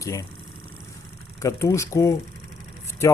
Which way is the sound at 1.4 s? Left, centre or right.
Centre.